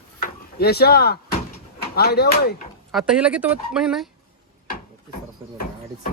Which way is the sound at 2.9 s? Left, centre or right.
Centre.